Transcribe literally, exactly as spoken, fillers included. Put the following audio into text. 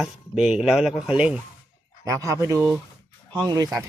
เบรกแล้วแล้วก็คันเร่ง แล้วพาไปดู ห้องโดยสาร